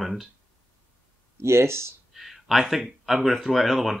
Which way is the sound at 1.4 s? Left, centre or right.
Right.